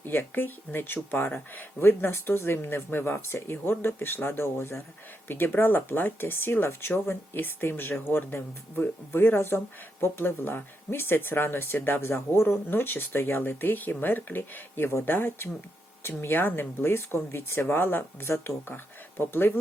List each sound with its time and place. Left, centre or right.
0.0 s speech: left
5.3 s speech: left